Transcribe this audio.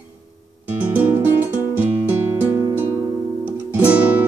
(no speech)